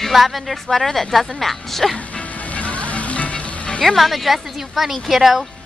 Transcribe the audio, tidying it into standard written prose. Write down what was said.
Lavender sweater that doesn't match. Your mama dresses you funny, kiddo.